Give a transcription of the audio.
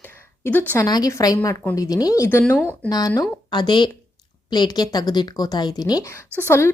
ಇದು ಚೆನ್ನಾಗಿ ಫ್ರೈ ಮಾಡ್ಕೊಂಡಿದ್ದೀನಿ. ಇದನ್ನು ನಾನು ಅದೇ ಪ್ಲೇಟ್ಗೆ ತೆಗೆದಿಟ್ಕೋತಾ ಇದ್ದೀನಿ. ಸೊ ಸ್ವಲ್ಪ.